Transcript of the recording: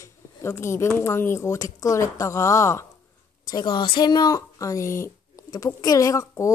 여기 200망이고 댓글에다가 제가 3명, 아니, 이렇게 뽑기를 해갖고.